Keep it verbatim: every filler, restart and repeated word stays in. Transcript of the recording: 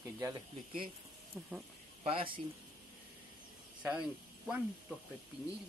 Que ya le expliqué. Uh-huh. Fácil. ¿Saben cuántos pepinillos?